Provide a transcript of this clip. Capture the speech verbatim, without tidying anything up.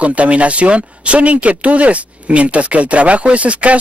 Contaminación son inquietudes, mientras que el trabajo es escaso.